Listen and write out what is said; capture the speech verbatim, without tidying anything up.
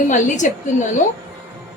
మళ్ళీ చెప్తున్నాను.